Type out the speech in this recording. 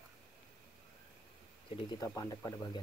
Jadi kita pandek pada bagian.